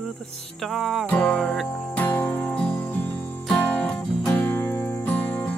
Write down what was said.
The start.